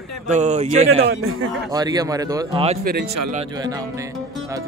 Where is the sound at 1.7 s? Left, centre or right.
Centre.